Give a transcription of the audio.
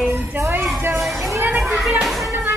Joy, joy. Kanina nagbibilang siya ng